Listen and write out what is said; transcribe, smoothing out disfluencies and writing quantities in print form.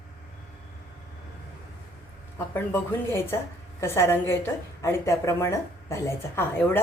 आपण बघून घ्यायचा कसा रंग येतोय आणि त्याप्रमाणे घालायचा. हां, एवढा.